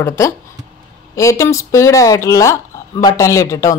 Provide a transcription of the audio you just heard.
കൊടുത്ത് ഏറ്റവും സ്പീഡായിട്ടുള്ള ബട്ടണിലിട്ടിട്ട്.